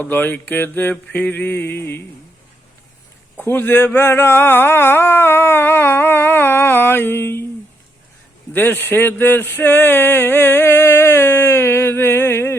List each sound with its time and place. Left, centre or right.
0.0 s mantra: left
3.3 s speech: left
8.5 s speech: left